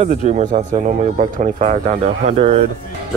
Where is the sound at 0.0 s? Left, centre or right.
Right.